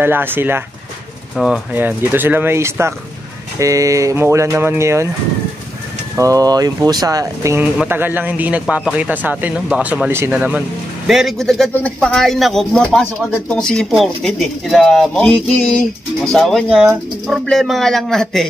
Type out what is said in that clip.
Dala sila. Oh, ayan. Dito sila may stock. Eh, umuulan naman ngayon. Oh, yung pusa, matagal lang hindi nagpapakita sa atin, no? Baka sumalisin na naman. Very good agad pag nagpakain ako, pumapasok agad tong si imported eh. Sila mo, Kiki, asawa niya. Problema nga lang natin,